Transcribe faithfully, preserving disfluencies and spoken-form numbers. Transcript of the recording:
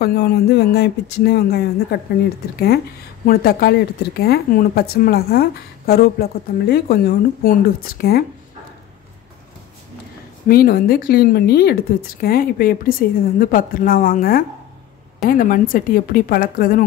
கொஞ்சம் வந்து வெங்காயம், சின்ன வெங்காயம் வந்து கட் பண்ணி எடுத்திருக்கேன். மூணு தக்காளி எடுத்திருக்கேன். மூணு பச்சை மிளகாய், கருவேப்பிலை, கொத்தமல்லி, கொஞ்சோண்டு பூண்டு வச்சுருக்கேன். மீன் வந்து க்ளீன் பண்ணி எடுத்து வச்சுருக்கேன். இப்போ எப்படி செய்கிறது வந்து பார்த்துடலாம் வாங்க. இந்த மண் சட்டி எப்படி பழக்கிறதுன்னு.